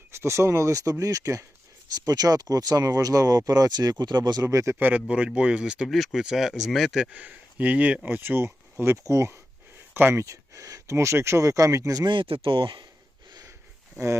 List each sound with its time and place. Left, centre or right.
0.1 s speech: right
2.0 s speech: right
4.4 s a man's voice: right
4.8 s speech: right
5.9 s speech: centre
7.0 s a man's voice: right
10.8 s speech: right